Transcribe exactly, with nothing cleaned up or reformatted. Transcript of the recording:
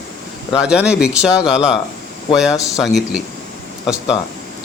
राजाने भिक्षा घालावयास सांगितली असता.